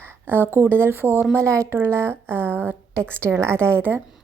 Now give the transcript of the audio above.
കൂടുതൽ ഫോർമലായിട്ടുള്ള ടെക്സ്റ്റുകൾ, അതായത്.